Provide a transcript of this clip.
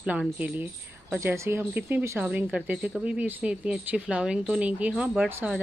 Plant के लिए। और जैसे ही हम कितनी भी शावरिंग करते थे, कभी भी इसने इतनी अच्छी फ्लावरिंग तो नहीं की। हाँ, बर्ड्स आ